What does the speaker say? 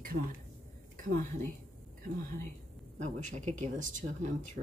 Come on. Come on, honey. Come on, honey. I wish I could give this to him through.